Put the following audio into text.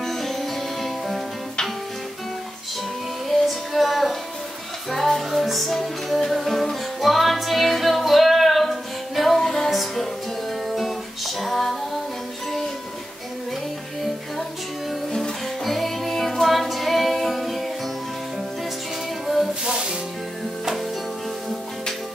She is a girl, freckles and blue, wanting the world, no less will do. Shine on and dream and make it come true. Maybe one day this dream will find you.